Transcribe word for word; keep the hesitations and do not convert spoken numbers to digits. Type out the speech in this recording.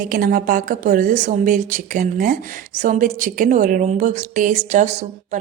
இன்றைக்கி நம்ம பார்க்க போகிறது சோம்பேறி சிக்கனுங்க. சோம்பேறி சிக்கன் ஒரு ரொம்ப டேஸ்ட்டாக சூப்பர்.